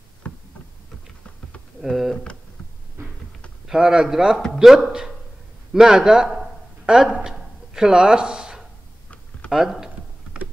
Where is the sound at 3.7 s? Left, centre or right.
Centre.